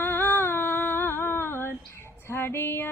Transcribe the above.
ছাড়িয়া।